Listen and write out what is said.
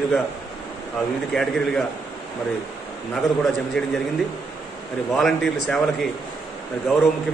వివిధ కేటగిరీలుగా మరి నగదు కూడా జమ చేయడం జరిగింది. మరి వాలంటీర్ల సేవలకి మరి గౌరవ ముఖ్యమంత్రి.